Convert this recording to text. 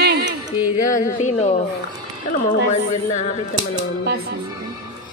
Okay, dyan, si Tino. Ano mahuman dyan na? Hapit naman oh. Pas.